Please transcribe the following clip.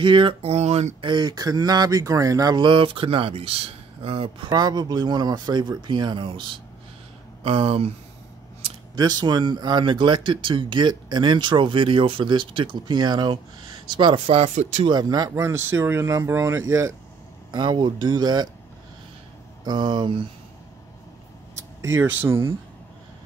Here on a Knabe Grand. I love Knabes. Probably one of my favorite pianos. This one, I neglected to get an intro video for this particular piano. It's about a 5'2". I've not run the serial number on it yet. I will do that here soon.